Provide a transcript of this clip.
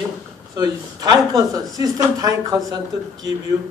So time constant, system time constant give you.